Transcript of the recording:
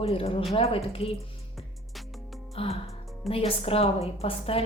Колір рожевий, такий не яскравий, пастель.